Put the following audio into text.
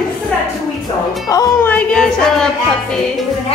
It's about 2 weeks old. Oh my gosh, I love puppies.